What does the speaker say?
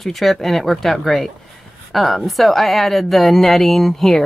Trip, and it worked out great. So I added the netting here.